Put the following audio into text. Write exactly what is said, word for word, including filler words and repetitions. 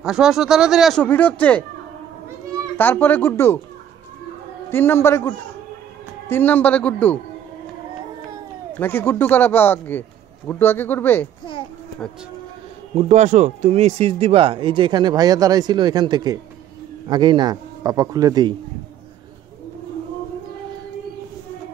আসো আসো তাড়াতাড়ি আসো, ভিড় হচ্ছে। তারপরে গুড্ডু, তিন নম্বরে গুড্ডু, তিন নম্বরে গুড্ডু। নাকি গুড্ডু করাবে আগে? গুড্ডু আগে করবে? আচ্ছা গুড্ডু আসো, তুমি সিজ দিবা। এই যে এখানে ভাইয়া দাঁড়াইছিল এখান থেকে আগেই না, পাপা খুলে দিই।